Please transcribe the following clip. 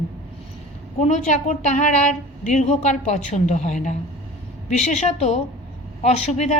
কোনো চাকর তাহার আর দীর্ঘকাল পছন্দ হয় না, বিশেষত অসুবিধা।